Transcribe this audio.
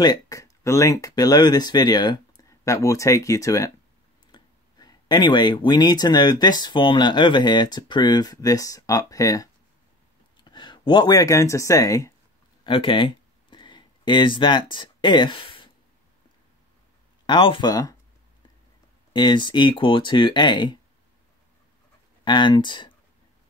Click the link below this video that will take you to it. Anyway, we need to know this formula over here to prove this up here. What we are going to say, okay, is that if alpha is equal to A and